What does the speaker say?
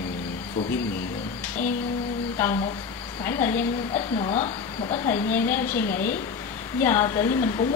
Forgive me. Em cần một khoảng thời gian ít nữa, một ít thời gian để em suy nghĩ. Giờ tự nhiên mình cũng.